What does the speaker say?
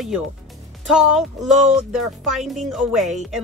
You, tall, low, they're finding a way. And